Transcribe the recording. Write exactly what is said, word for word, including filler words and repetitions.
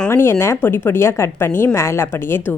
ஆனியனை பொடி பொடியாக கட் பண்ணி மேலே அப்படியே தூவி.